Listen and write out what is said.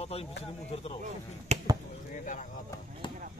Foto yang bijine mundur terus. Jenenge Tarakoto.